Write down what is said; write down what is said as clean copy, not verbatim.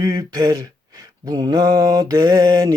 Süper buna.